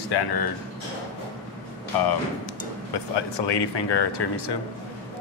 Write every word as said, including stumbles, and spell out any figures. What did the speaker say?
Standard, um, with uh, it's a ladyfinger tiramisu.